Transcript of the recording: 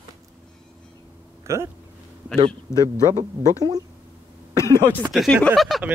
Good. The rubber broken one? No, just kidding.